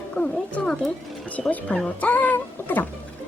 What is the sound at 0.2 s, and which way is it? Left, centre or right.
Speech, centre.